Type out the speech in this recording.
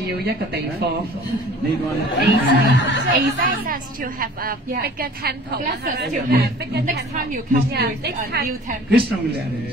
要一個地方。 Need one. So bless us to have a bigger temple. Bless us to have bigger Next time you come with a next time. new temple. Krishna will arrange.